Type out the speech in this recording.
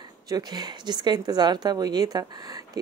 जो कि जिसका इंतज़ार था वो ये था कि।